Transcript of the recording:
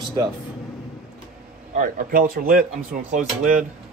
Stuff. All right, our pellets are lit. I'm just gonna close the lid.